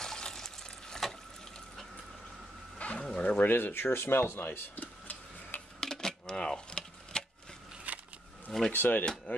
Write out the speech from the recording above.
Well, whatever it is, it sure smells nice. Wow. I'm excited.